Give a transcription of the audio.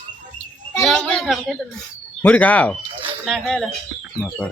মুড়ি খাও। না খাইলা।